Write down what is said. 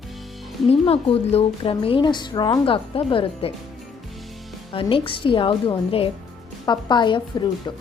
ನಿಮ್ಮ ಕೂದಲು ಕ್ರಮೇಣ ಸ್ಟ್ರಾಂಗ್ ಆಗ್ತಾ ಬರುತ್ತೆ. ನೆಕ್ಸ್ಟ್ ಯಾವುದು ಅಂದರೆ ಪಪ್ಪಾಯ ಫ್ರೂಟು.